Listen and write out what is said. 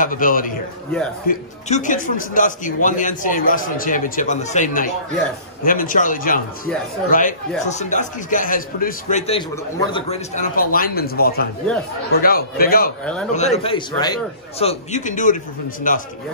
Have ability here. Yes. Two kids from Sandusky won the NCAA Wrestling Championship on the same night. Yes. Him and Charlie Jones. Yes, sir. Right? Yes. So Sandusky's has produced great things. One of the greatest NFL linemen of all time. Yes. Go. Big O. Orlando Pace, right? Yes, sir. So you can do it if you're from Sandusky. Yes.